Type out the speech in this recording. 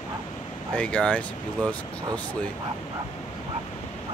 Hey guys, if you look closely.